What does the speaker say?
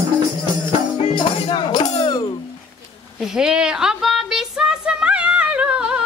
हे अब विश्वास मायालु।